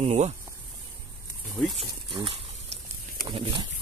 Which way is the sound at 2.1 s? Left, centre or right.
Right.